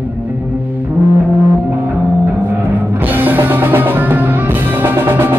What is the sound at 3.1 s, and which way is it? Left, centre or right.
Music, right.